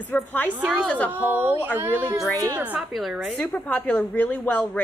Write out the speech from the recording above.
Reply series as a whole are really great. Super popular, right? Super popular, really well written.